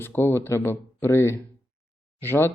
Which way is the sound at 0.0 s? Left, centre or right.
Left.